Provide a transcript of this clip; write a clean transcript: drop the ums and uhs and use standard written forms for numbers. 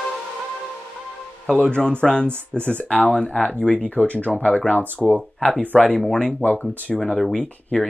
Hello, drone friends. This is Alan at UAV Coach and Drone Pilot Ground School. Happy Friday morning. Welcome to another week here.